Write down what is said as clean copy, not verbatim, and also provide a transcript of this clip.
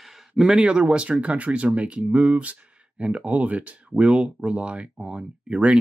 Many other Western countries are making moves, and all of it will rely on uranium.